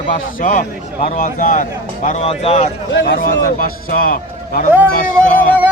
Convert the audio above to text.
500, 12,000, 12,000, 12,500, 12,500।